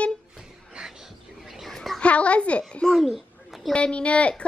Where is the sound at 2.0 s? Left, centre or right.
Left.